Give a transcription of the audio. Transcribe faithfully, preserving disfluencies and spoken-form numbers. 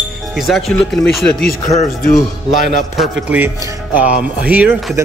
He's actually looking to make sure that these curves do line up perfectly um, here.